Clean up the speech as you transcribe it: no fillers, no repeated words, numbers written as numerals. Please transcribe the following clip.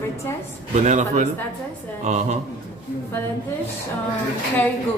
Fritters. Banana fritters. Starters. For the dish, curry goat.